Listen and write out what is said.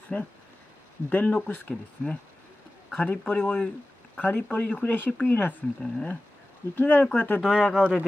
ね。電六助ですね。カリポリオイル、カリポリフレッシュピーナッツみたいなね。いきなりこうやってドヤ顔で。